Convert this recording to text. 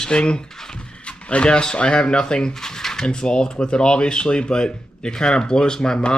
I guess. I have nothing involved with it, obviously, but it kind of blows my mind.